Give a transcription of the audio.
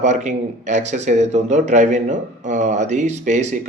Parking access ఏదైతే ఉందో drive in అది స్పేస్.